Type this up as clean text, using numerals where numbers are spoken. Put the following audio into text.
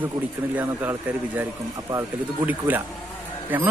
ഇത് കുടിക്കണില്ല എന്നൊക്കെ ആൾക്കാർ വിചാരിക്കും. അപ്പോൾ ആൾക്കാർ ഇത് കുടിക്കൂല. നമ്മൾ.